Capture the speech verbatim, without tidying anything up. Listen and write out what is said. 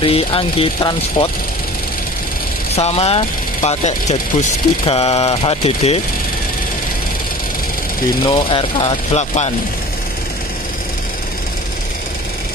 Dari Anggi Transport, sama pakai Jetbus tiga H D D Hino R K delapan.